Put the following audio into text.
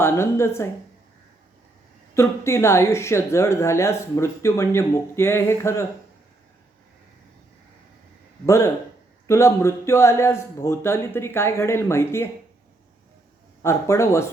आनंदच आहे. तृप्तीनं आयुष्य जड झाल्यास मृत्यू म्हणजे मुक्ती आहे हे खरं. बरं, तुला मृत्यू आल्यास भोवताली तरी काय घडेल माहिती आहे? अर्पण वस्तू.